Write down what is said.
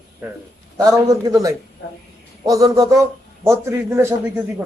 তার ওজন কিন্তু নাই। ওজন কত? 32 দিনের সাথে 2 কেজি।